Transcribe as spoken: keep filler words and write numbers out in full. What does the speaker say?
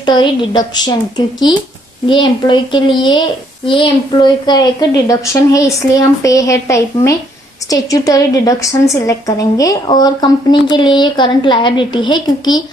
Deduction, क्योंकि ये employ के लिए ये एम्प्लॉय का एक डिडक्शन है, इसलिए हम पे हेड टाइप में statutory deduction select करेंगे। और कंपनी के लिए ये करंट लायबिलिटी है, क्योंकि।